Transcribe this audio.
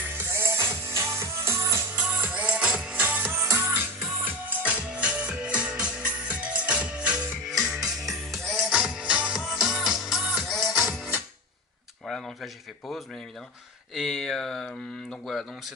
Voilà, donc là j'ai fait pause, bien évidemment. Et donc voilà, donc c'est